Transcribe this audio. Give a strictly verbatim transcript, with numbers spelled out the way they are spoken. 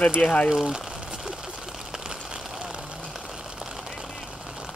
Prebiehajú.